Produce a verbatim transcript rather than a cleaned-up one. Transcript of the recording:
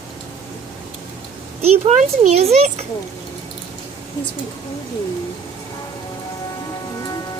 Do you put on some music? He's recording.